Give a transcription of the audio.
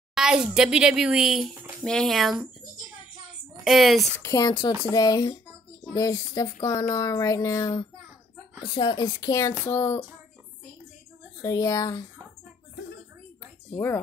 Guys, WWE Mayhem is canceled today. There's stuff going on right now. So it's canceled. So yeah. We're